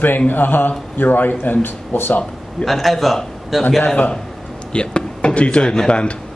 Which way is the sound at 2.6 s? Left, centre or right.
Centre.